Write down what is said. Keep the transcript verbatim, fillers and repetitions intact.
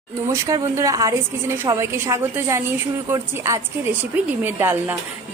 নমস্কার বন্ধুরা, আর এস কিচেনে সবাইকে স্বাগত জানিয়ে শুরু করছি আজকের রেসিপি ডিমের ডালনা।